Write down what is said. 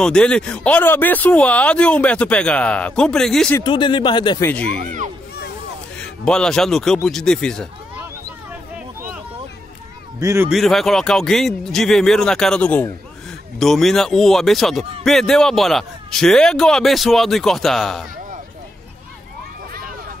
Dele, olha o abençoado e o Humberto pega. Com preguiça e tudo, ele mais defende. Bola já no campo de defesa. Birubiru vai colocar alguém de vermelho na cara do gol. Domina o abençoado. Perdeu a bola. Chega o abençoado e corta.